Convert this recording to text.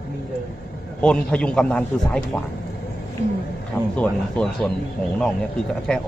คนพยุงกำนันคือซ้ายขวา ครับส่วนของน้องเนี่ยคือแค่